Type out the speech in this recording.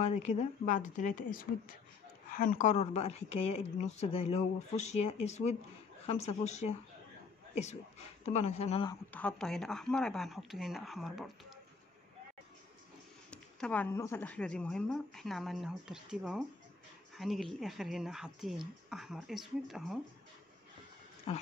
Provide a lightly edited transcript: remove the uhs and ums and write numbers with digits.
بعد كده بعد 3 أسود هنكرر بقى الحكاية، النص ده اللي هو فوشيا أسود، 5 فوشيا أسود. طبعا عشان أنا كنت حاطه هنا أحمر يبقى هنحط هنا أحمر برضو. طبعا النقطة الأخيرة دي مهمة، إحنا عملنا اهو الترتيب اهو، هنيجي للآخر هنا حاطين أحمر أسود اهو.